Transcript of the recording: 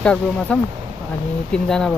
ब्रोमा छौँ अनि तिनजना।